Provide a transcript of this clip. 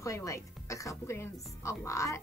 Play like a couple games a lot.